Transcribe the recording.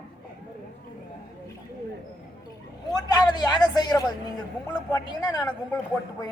மூன்றாவது யாகம் செய்கிற போது நீங்க கும்பல் போட்டீங்கன்னா நான் கும்பல் போட்டு போய்.